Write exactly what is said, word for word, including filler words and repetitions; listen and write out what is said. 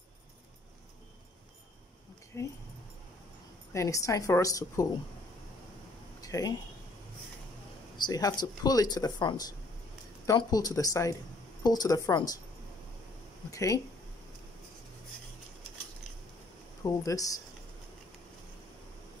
Okay, then it's time for us to pull. Okay, so you have to pull it to the front. Don't pull to the side, pull to the front. Okay, pull this.